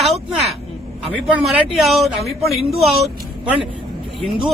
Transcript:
आहोत ना, आम्ही पण मराठी आहोत, आम्ही पण हिंदू आहोत, पण हिंदू.